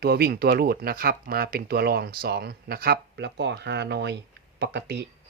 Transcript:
ตัววิ่งตัวรูดนะครับ มาเป็นตัวรอง 2 นะครับ แล้วก็ฮานอยปกติ